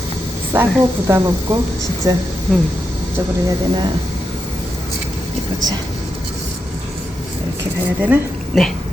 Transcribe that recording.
싸고 부담 없고 진짜. 이쪽으로 해야 되나? 보자. 이렇게 가야 되나? 네.